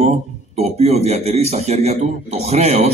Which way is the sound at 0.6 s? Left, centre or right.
Right.